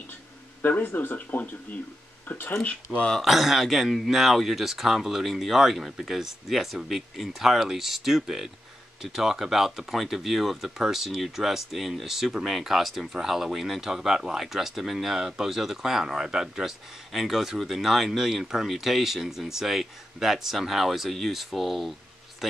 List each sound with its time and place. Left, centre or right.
0.6 s speech: left
2.6 s speech: left
3.1 s speech: centre